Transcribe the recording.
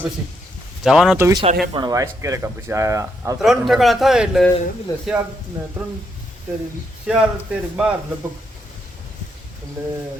પછી. જવાનો તો વિચાર છે, પણ વાઇસ કરે કે પછી આ આવતા ત્રણ ઠેકાણા થાય એટલે 4 ને 3 તેરી 4 તેરી 12 લગભગ એટલે.